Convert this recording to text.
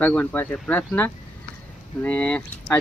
ભગવાન પાસે પ્રાર્થના. અને.